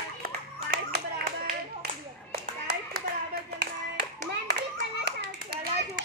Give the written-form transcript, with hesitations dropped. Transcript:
5 के बराबर, 5 के बराबर चलना है। मैम जी कलश। कलश।